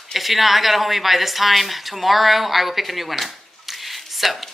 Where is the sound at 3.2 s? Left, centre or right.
Centre.